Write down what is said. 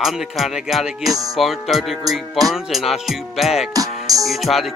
I'm the kind of guy that gets burnt third degree burns and I shoot back. You try to